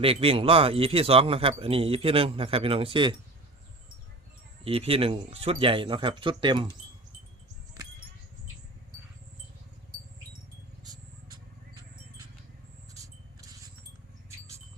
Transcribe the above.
เลขวิ่งล่อ EP 2นะครับ อันนี้ EP 1นะครับพี่น้องชื่อ EP 1ชุดใหญ่นะครับ ชุดเต็ม